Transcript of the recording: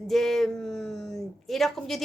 যে এরকম যদি।